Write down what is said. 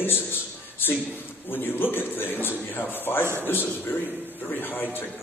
Basis. See, when you look at things and you have fiber, this is very, very high technology.